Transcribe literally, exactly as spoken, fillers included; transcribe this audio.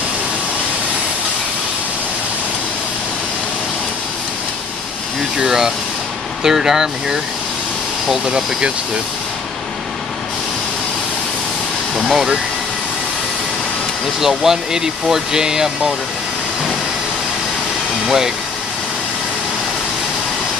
Use your uh, third arm here, hold it up against the, the motor. This is a one eighty-four J M motor from W E G.